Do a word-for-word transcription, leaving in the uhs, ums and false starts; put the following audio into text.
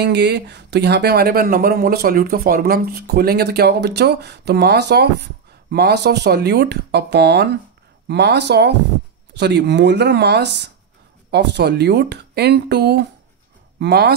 तो यहाँ पे हमारे पास number of mole of solute का फॉर्मूला हम खोलेंगे तो क्या होगा बच्चों, तो mass of mass of solute upon mass of sorry molar mass of solute into mass।